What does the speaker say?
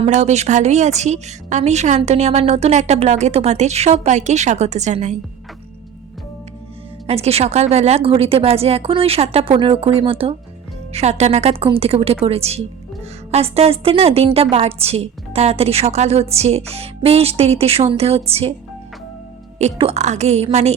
আমরাও বেশ ভালোই আছি। আমি শান্তনী, আমার নতুন একটা ব্লগে তোমাদের সবাইকে স্বাগত জানাই। আজকে সকালবেলা ঘড়িতে বাজে এখন ওই 7টা 15-20 মতো। 7টা নাগাদ ঘুম থেকে উঠে পড়েছি। আস্তে আস্তে না দিনটা বাড়ছে, তাড়াতাড়ি সকাল হচ্ছে, বেশ দেরিতে সন্ধে হচ্ছে। একটু আগে মানে